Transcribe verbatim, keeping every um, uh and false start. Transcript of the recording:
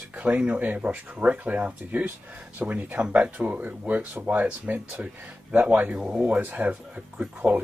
To clean your airbrush correctly after use, so when you come back to it, it works the way it's meant to. That way you will always have a good quality.